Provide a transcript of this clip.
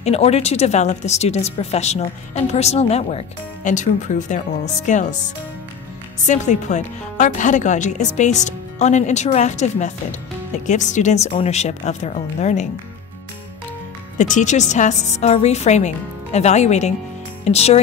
in order to develop the student's professional and personal network and to improve their oral skills. Simply put, our pedagogy is based on an interactive method that gives students ownership of their own learning. The teacher's tasks are reframing, evaluating, ensuring